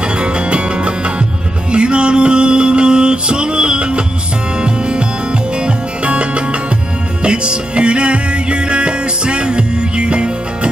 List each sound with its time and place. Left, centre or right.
0.0 s music: right